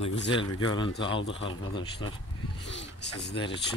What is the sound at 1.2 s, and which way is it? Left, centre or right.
Speech, left.